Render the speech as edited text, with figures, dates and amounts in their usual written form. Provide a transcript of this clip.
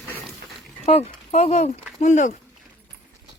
ಹೋಗು ಹೋಗು ಹೋಗು, ಮುಂದೋಗು.